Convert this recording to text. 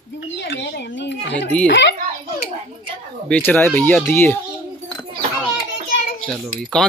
अच्छा दिए बेच रहा है भैया दिए। चलो भाई कहाँ।